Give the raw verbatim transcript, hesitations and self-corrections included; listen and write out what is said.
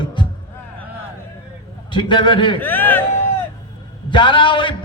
ঠিক না বেঠে? যারা ওই।